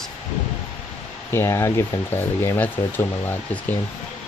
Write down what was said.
Yeah, I'll give him play of the game. I throw it to him a lot this game.